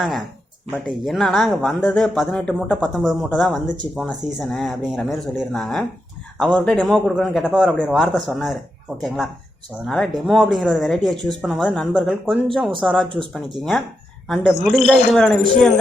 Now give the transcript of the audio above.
But என்னன்னா அங்கே வந்தது 18 மூட்டை 19 மூட்டை தான் வந்துச்சு போன சீசனு அப்படிங்கிற மாதிரி சொல்லியிருந்தாங்க. அவர்கிட்ட டெமோ கொடுக்குறேன்னு கேட்டப்போ அவர் அப்படி ஒரு வார்த்தை சொன்னார். ஓகேங்களா? ஸோ அதனால் டெமோ அப்படிங்கிற ஒரு வெரைட்டியை சூஸ் பண்ணும்போது நண்பர்கள் கொஞ்சம் உஷாராக சூஸ் பண்ணிக்கிங்க. அண்டு முடிஞ்சால் இது மாதிரியான விஷயங்கள்.